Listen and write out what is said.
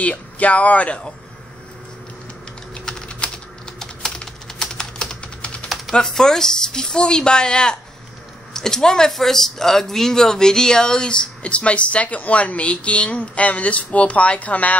Gallardo. But first, before we buy that, it's one of my first Greenville videos. It's my second one making, and this will probably come out.